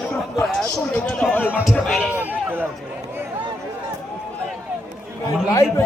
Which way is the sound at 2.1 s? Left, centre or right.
Right.